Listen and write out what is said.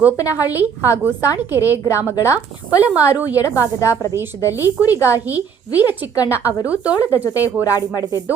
ಗೋಪನಹಳ್ಳಿ ಹಾಗೂ ಸಾಣಿಕೆರೆ ಗ್ರಾಮಗಳ ಹೊಲಮಾರು ಎಡಭಾಗದ ಪ್ರದೇಶದಲ್ಲಿ ಕುರಿಗಾಹಿ ವೀರಚಿಕ್ಕಣ್ಣ ಅವರು ತೋಳದ ಜೊತೆ ಹೋರಾಡಿ ಮಡಿದಿದ್ದು.